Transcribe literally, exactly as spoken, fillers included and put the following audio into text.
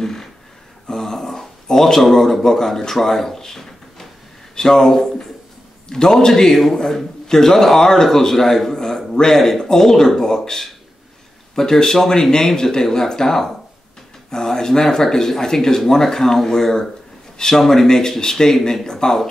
Uh, also wrote a book on the trials. So those are the, uh, there's other articles that I've uh, read in older books, but there's so many names that they left out. Uh, as a matter of fact, there's, I think there's one account where somebody makes the statement about